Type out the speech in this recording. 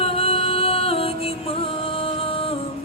Ані мами.